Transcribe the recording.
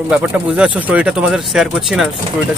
ব্যাপারটা বুঝতে পারছো, স্টোরিটা তোমাদের শেয়ার করছি না, স্টোরিটা।